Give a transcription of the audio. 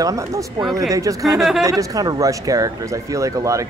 I'm not, no spoiler. Okay. They just kind of rush characters. I feel like a lot of